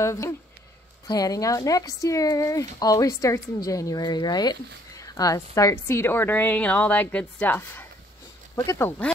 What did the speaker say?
Planning out next year. Always starts in January, right? Start seed ordering and all that good stuff. Look at the lettuce.